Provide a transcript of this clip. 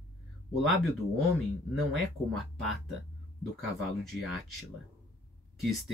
O lábio do homem não é como a pata do cavalo de Átila, que